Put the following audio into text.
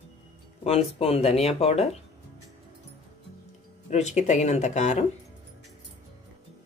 1 spoon ధనియా powder, రుచికి తగినంత కారం.